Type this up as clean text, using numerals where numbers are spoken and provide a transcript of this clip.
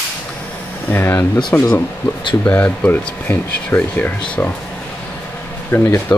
And this one doesn't look too bad, but it's pinched right here, so we're gonna get